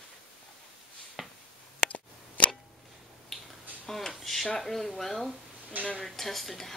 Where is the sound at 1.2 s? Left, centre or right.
Centre.